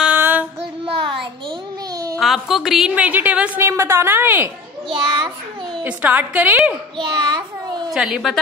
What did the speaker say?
Good morning miss. आपको green vegetables name बताना है। Yes miss. Start करें? Yes miss. चलिए बता।